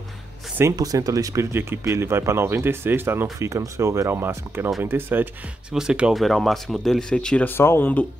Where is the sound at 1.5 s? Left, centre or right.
Right.